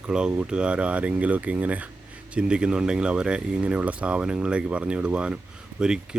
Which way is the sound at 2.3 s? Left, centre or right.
Right.